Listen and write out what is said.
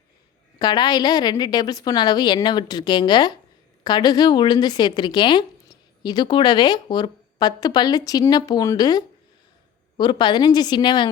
கடாயில் 2 table spoon அளவு எண்ணெய் விட்டுருக்கேங்க. கடுகு உளுந்து சேர்த்துருக்கேன். இது கூடவே ஒரு 10 பல் சின்ன பூண்டு, ஒரு 15 சின்ன.